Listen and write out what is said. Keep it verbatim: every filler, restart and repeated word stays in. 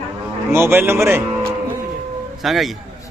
Mobile number आहे, सांगा की.